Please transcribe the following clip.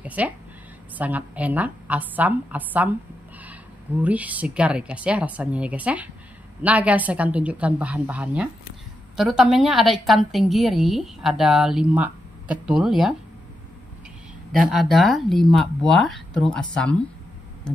Guys ya. Sangat enak, asam-asam, gurih, segar ya guys ya rasanya ya guys ya. Nah guys, saya akan tunjukkan bahan-bahannya. Terutamanya ada ikan tenggiri, ada 5 ketul ya. Dan ada 5 buah terung asam.